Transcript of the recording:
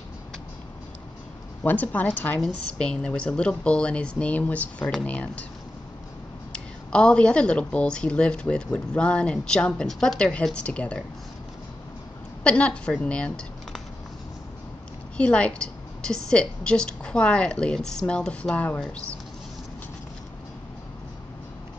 Once upon a time in Spain there was a little bull and his name was Ferdinand. All the other little bulls he lived with would run and jump and butt their heads together. But not Ferdinand. He liked to sit just quietly and smell the flowers.